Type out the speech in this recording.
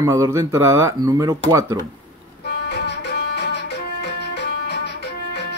Quemador de entrada número 4.